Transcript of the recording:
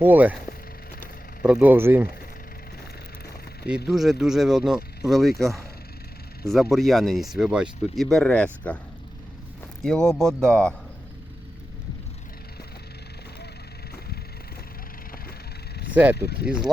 Поле продовжуємо. І дуже-дуже воно велика забур'яненість, ви бачите, тут і березка, і лобода. Все тут, і